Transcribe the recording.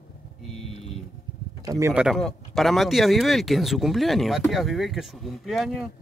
Y también para Matías Vivel, que es su cumpleaños. Matías Vivel, que es su cumpleaños.